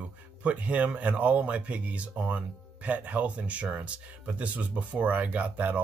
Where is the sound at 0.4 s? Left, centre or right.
Right.